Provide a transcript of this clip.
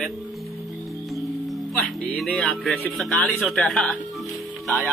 Wah, ini agresif sekali saudara. Saya